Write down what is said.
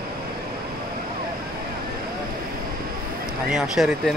आणि अशा रीतीने.